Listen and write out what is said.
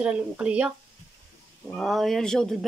المقليه، وهاي الجود.